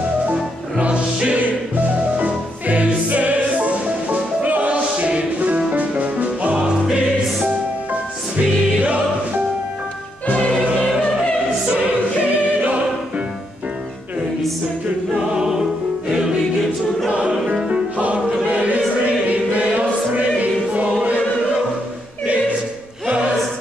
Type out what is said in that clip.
Rushing, faces, flushing, heartbeats, speed up. They've never been so keyed up. Any second now, they'll begin to run. Hark, the bell is ringing, they are springing forward. Look, it has.